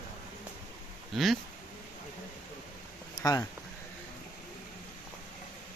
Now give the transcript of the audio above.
হুম, হ্যাঁ।